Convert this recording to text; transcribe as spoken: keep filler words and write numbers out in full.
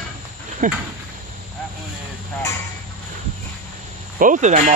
That one is copper. Both of them are.